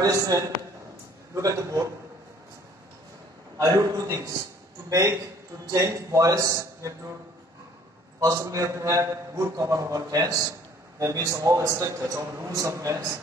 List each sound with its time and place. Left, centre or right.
0.0 s a man's voice: right
3.5 s a man's voice: right
8.2 s a man's voice: right